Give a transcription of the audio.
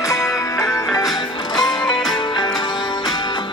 (no speech)